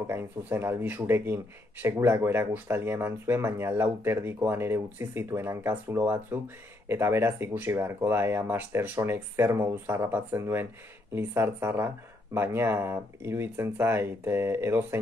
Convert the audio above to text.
Hain zuzen Albisurekin sekulako erakustaldia eman zuen, baina lauterdikoan ere utzi zituen hankazulo batzuk, eta beraz ikusi beharko da ea Mastersonek zer moduz harrapatzen duen lizartzarra, baina iruditzen zait edozein.